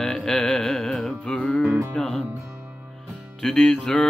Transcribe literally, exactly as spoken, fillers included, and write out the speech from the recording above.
Ever done to deserve?